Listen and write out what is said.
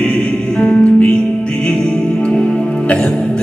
Mindig ember.